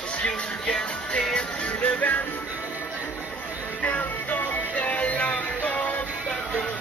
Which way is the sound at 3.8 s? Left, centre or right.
Left.